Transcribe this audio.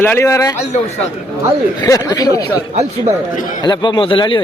മുതലാളി വേറെ. അല്ല, ഇപ്പൊ മുതലാളി.